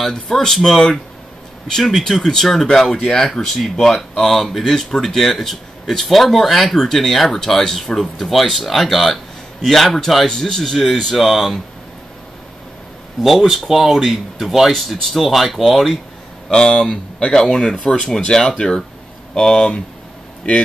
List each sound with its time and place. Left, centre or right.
0.0 s speech: centre
2.0 s a man's voice: centre
13.2 s speech: centre
16.4 s speech: left
17.7 s speech: left; by 19.7 s centre
20.4 s speech: left